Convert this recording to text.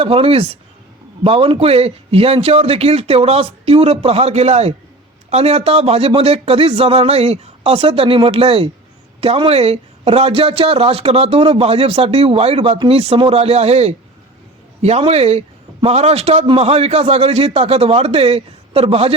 फडणवीस, बावनकुळे यांच्यावर देखील तेवढाच तीव्र प्रहार केला आहे आणि आता भाजपमध्ये कधीच जाणार नाही असं त्यांनी म्हटलं आहे. त्यामुळे राज्याच्या राजकारणातून भाजपसाठी वाईट बातमी समोर आली आहे. यामुळे महाराष्ट्रात महाविकास आघाडीची ताकद वाढते तर भाजप.